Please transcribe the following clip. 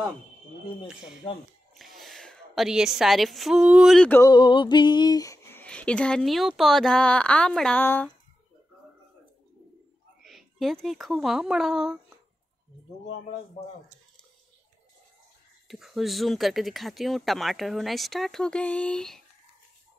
और ये सारे फूल गोभी, इधर न्यू पौधा आमड़ा, ये देखो आमड़ा, देखो जूम करके दिखाती हूँ। टमाटर होना स्टार्ट हो गए।